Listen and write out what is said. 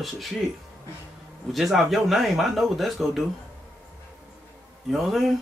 Shit. Well, just off your name, I know what that's gonna do. You know what I'm saying?